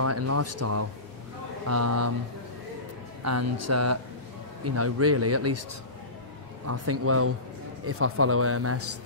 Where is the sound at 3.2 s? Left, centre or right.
Right.